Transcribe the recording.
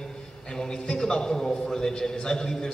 And when we think about the role for religion, is I believe there's